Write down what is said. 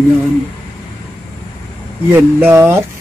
ഞാൻ. എല്ലാ.